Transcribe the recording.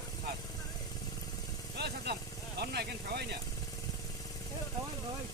সাদ্দাম, ধর না, এখানে খাওয়াই না। খাওয়াই।